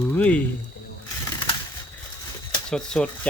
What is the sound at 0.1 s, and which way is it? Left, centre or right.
Speech, centre.